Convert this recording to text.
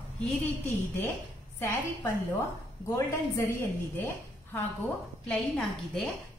ಈ ರೀತಿ ಇದೆ. ಸ್ಯಾರಿ ಪಲ್ಲು ಗೋಲ್ಡನ್ ಜರಿಯಲ್ಲಿದೆ ಹಾಗೂ ಪ್ಲೈನ್ ಆಗಿದೆ.